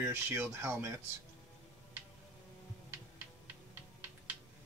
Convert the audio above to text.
Shield helmet.